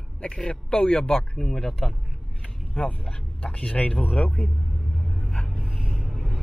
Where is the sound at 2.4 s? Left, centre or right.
Left.